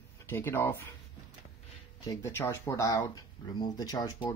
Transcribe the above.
Take it off, take the charge port out, remove the charge port.